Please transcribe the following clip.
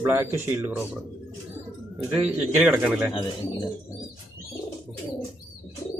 Black shield cropper. ഇത് എഗ്ഗിൽ കിടക്കണല്ലേ? അതെ.